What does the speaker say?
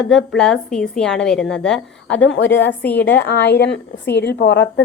Plus CC ആണ് വരുന്നത്. അതും ഒരു സീഡ് 1000 സീഡിൽ പുറത്ത്.